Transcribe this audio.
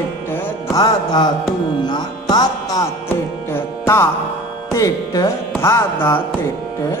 धा धा तू ना ता ता तिट ता तिट धा धा तिट।